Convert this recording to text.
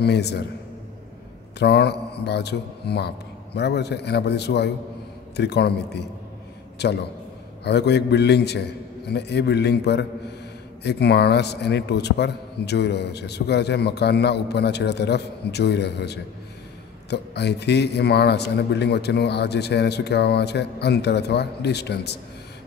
Measure, ત્રણ બાજુ માપ, બરાબર છે? એના પરથી શું આવ્યું? ત્રિકોણમિતિ. ચલો, હવે કોઈ એક બિલ્ડિંગ છે અને એ બિલ્ડિંગ પર એક માણસ એની ટોચ પર જોઈ રહ્યો છે. શું કરે છે? મકાનના ઉપરના છેડા તરફ જોઈ રહ્યો છે. તો અહીંથી એ માણસ અને બિલ્ડિંગ વચ્ચેનું આ જે છે એને શું કહેવામાં આવે છે? અંતર અથવા ડિસ્ટન્સ.